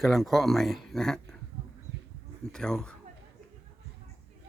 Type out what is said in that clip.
กำลังเพาะใหม่นะฮะ แถว